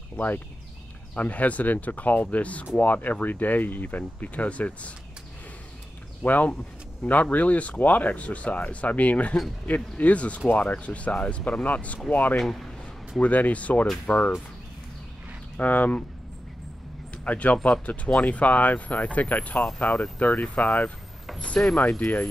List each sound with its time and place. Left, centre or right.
0.1 s speech: left
6.2 s speech: left
12.4 s speech: centre
13.2 s speech: left
15.6 s speech: left
17.2 s speech: left
21.4 s speech: centre